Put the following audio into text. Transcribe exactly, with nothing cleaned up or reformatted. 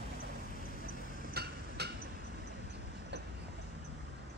(no speech)